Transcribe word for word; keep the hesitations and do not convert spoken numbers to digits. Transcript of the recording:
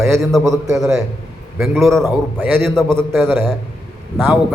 ಭಯದಿಂದ ಬದುಕ್ತಾ ಇದ್ದಾರೆ. ಬೆಂಗಳೂರವ್ರು ಅವ್ರು ಭಯದಿಂದ ಬದುಕ್ತಾ ಇದ್ದಾರೆ. ನಾವು.